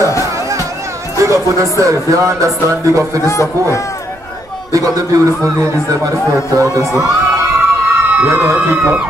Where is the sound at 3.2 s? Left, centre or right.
Left.